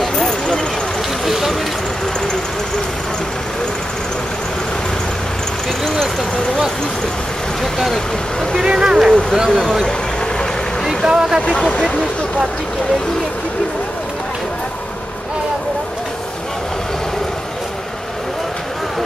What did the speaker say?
I kava kate ko pet nešto pati, kere.